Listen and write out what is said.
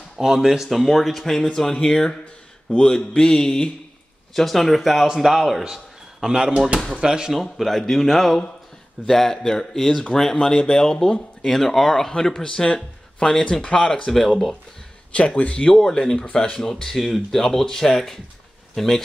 On this, the mortgage payments on here would be just under $1,000. I'm not a mortgage professional, but I do know that there is grant money available and there are 100% financing products available. Check with your lending professional to double check and make